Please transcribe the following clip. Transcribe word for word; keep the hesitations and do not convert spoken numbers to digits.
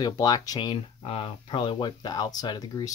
A black chain, uh, probably wipe the outside of the grease.